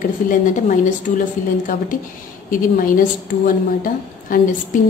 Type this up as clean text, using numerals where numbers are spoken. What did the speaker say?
ఇక్కడ ఫిల్ అయిందంటే -2లో ఫిల్ అయింది కాబట్టి ఇది -2 అనమాట. And spin.